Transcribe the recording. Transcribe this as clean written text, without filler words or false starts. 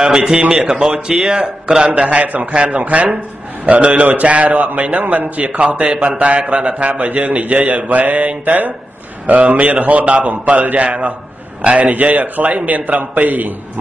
ពិធីមាឃបូជាគ្រាន់តែហេតុសំខាន់សំខាន់ដោយលោកអាចារ្យរាប់មិញហ្នឹងមិនជាខុសទេ ប៉ុន្តែគ្រាន់តែថាបើយើងនិយាយឲ្យវែងទៅមានរហូតដល់7យ៉ាងឯនិយាយឲ្យខ្លីមានត្រឹម2។